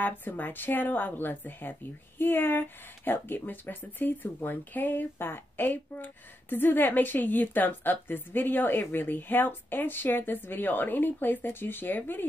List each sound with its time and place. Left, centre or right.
0.0 s a woman's voice: left